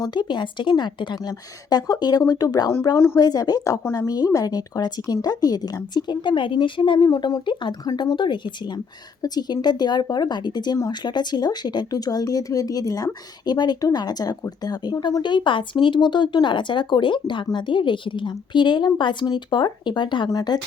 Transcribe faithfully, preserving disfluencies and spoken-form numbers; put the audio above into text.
মধ্যে পেঁয়াজটাকে নাড়তে থাকলাম। দেখো, এরকম একটু ব্রাউন ব্রাউন হয়ে যাবে, তখন আমি এই ম্যারিনেট করা চিকেনটা দিয়ে দিলাম। চিকেনটা ম্যারিনেশনে আমি মোটামুটি আধ ঘন্টা মতো রেখেছিলাম। তো চিকেনটা দেওয়ার পর বাড়িতে যে মশলাটা ছিল সেটা একটু জল দিয়ে ধুয়ে দিয়ে দিলাম। এবার একটু নাড়াচাড়া করতে হবে। মোটামুটি ওই পাঁচ মিনিট মতো একটু নাড়াচাড়া করে ঢাকনা দিয়ে রেখে দিলাম। ফিরে এলাম পাঁচ মিনিট পর। এবার ঢাকনাটা